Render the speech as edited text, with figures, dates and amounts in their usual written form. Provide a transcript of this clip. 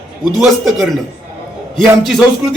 उद्ध्वस्त करणं ही आमची संस्कृती.